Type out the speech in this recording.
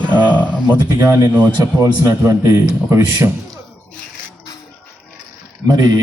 మొదటిగా నేను చెప్పవలసినటువంటి ఒక విషయం, మరి.